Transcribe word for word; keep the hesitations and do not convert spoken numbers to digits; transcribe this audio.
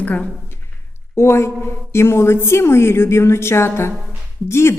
Ой, і молодці мої любі внучата, діду.